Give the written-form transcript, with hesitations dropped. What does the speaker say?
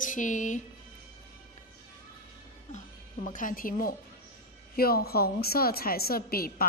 7。我们看题目，用红色彩色笔把。